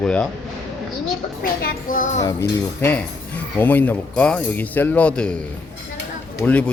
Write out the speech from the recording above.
뭐야? 미니 뷔페라고. 아, 미니 뷔페. 뭐뭐 있나 볼까? 여기 샐러드, 올리브.